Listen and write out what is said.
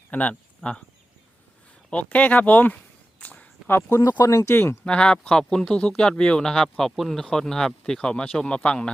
อันนั้นอ่ะ โอเคครับผม ขอบคุณทุกคนจริงๆนะครับ ขอบคุณทุกๆยอดวิวนะครับ ขอบคุณทุกคนนะครับที่เข้ามาชมมาฟังนะ